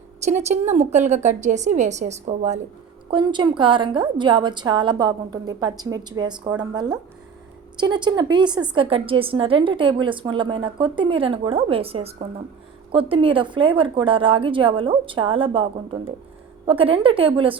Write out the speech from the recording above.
చిన్న చిన్న ముక్కలుగా కట్ చేసి వేసేసుకోవాలి. కొంచెం కారంగా జావ చాలా బాగుంటుంది పచ్చిమిర్చి వేసుకోవడం వల్ల. చిన్న చిన్న పీసెస్గా కట్ చేసిన 2 టేబుల్ స్పూన్లమైన కొత్తిమీరను కూడా వేసేసుకుందాం. కొత్తిమీర ఫ్లేవర్ కూడా రాగి జావలో చాలా బాగుంటుంది. ఒక 2 టేబుల్